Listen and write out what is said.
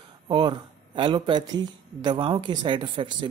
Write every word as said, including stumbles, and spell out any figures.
और एलोपैथी दवाओं के साइड इफ़ेक्ट से।